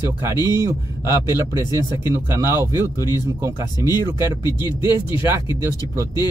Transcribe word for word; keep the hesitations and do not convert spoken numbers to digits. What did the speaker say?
Seu carinho, ah, pela presença aqui no canal, viu? Turismo com Cassimiro. Quero pedir desde já que Deus te proteja.